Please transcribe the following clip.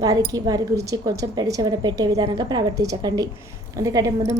వారి గురించి కొంచెం పెడచెవిన పెట్టే విధానంగా ప్రవర్తించకండి. ఎందుకంటే ముందు.